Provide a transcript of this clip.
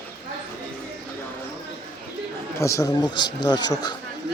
Pazarın bu kısmı daha çok.